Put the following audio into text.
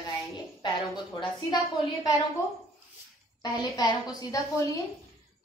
लगाएंगे। पैरों को थोड़ा सीधा खोलिए, पैरों को पहले पैरों को सीधा खोलिए।